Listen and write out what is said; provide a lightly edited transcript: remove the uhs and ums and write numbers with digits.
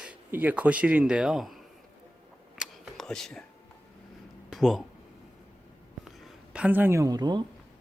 이게 거실인데요. 거실. 부엌. 판상형으로.